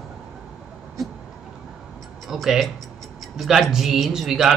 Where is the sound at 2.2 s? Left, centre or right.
Centre.